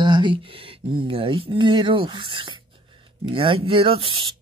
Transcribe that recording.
Nice little.